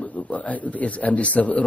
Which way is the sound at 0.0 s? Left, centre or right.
Left.